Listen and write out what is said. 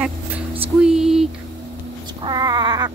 Squeak. Squawk.